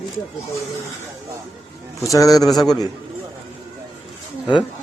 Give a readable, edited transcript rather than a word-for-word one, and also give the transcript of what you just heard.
ফুচকা খেতে খেতে পেশাব করবি? হ্যাঁ।